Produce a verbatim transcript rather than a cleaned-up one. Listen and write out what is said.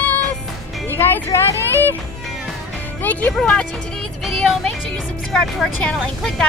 You guys ready? Thank you for watching today's video. Make sure you subscribe to our channel and click that